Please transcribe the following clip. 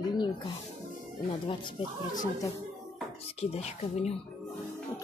Зелененько. На 25% скидочка в нем.